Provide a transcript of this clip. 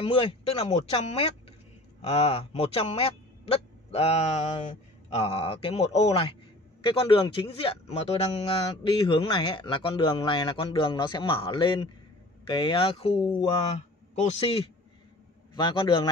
Tức là 100 m, 100 m đất ở cái một ô này. Cái con đường chính diện mà tôi đang đi hướng này ấy, là con đường này là con đường nó sẽ mở lên cái khu Cô Si, và con đường này.